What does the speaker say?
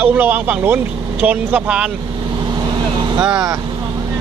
อุ้มระวังฝั่งนู้นชนสะพาน